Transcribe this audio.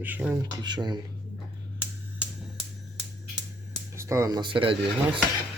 Мішаємо, включаємо. Ставимо на середній газ.